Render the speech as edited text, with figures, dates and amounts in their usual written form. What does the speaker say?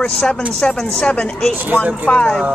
777 815.